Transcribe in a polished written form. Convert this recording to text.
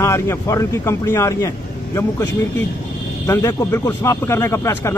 आ रही हैं, फॉरेन की कंपनियां आ रही हैं, जम्मू कश्मीर की धंधे को बिल्कुल समाप्त करने का प्रयास करना।